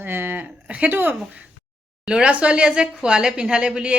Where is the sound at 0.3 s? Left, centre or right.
Right.